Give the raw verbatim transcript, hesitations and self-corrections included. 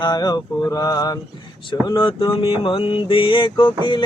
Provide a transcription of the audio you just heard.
পুরাণ। শোনো তুমি মন দিয়ে কোকিল।